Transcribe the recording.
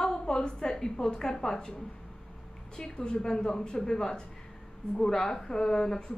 Małopolsce i Podkarpaciu. Ci, którzy będą przebywać w górach, np.